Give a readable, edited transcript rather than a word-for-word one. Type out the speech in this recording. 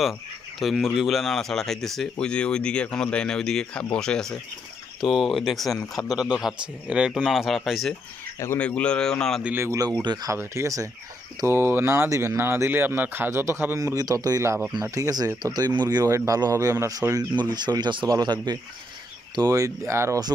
তো ওই মুরগিগুলো নাড়াচাড়া খাইতেছে, ওই যে ওইদিকে এখনও দেয় না, ওইদিকে বসে আছে। তো ওই দেখছেন খাদ্য টাদ্য খাচ্ছে, এরা একটু নাড়াচাড়া পাইছে। এখন এগুলোরও নাড়া দিলে এগুলো উঠে খাবে, ঠিক আছে। তো নাড়া দিবেন, নাড়া দিলে আপনার যত খাবে মুরগি ততই লাভ আপনার, ঠিক আছে। ততই মুরগির ওয়েট ভালো হবে, আপনার মুরগির শরীর স্বাস্থ্য ভালো থাকবে। তো এই আর অসুখ।